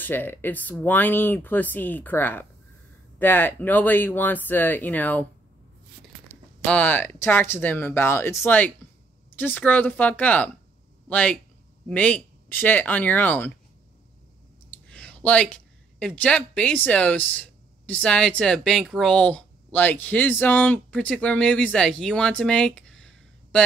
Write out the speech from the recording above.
It's whiny pussy crap that nobody wants to, you know, talk to them about. It's like, just grow the fuck up. Like, make shit on your own. Like, if Jeff Bezos decided to bankroll, like, his own particular movies that he wants to make, but